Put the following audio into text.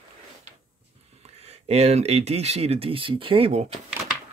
And a DC to DC cable.